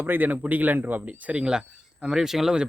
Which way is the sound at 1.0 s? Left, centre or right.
Right.